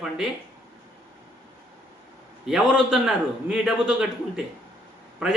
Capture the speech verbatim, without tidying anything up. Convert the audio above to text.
చెప్పండి? ఎవరు వద్దన్నారు మీ డబ్బుతో కట్టుకుంటే?